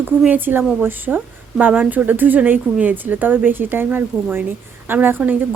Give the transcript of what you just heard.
ঘুমিয়েছিলাম অবশ্য, বাবান ছোটো দুজনেই ঘুমিয়েছিল, তবে বেশি টাইম আর ঘুমোয়নি। আমরা এখন এই যে।